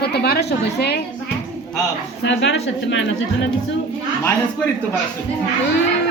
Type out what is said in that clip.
কত 1200 কইছে? হ্যাঁ। স্যার, 1200 তো মাইনাস হইতো না কিছু? মাইনাস করি তো 1200।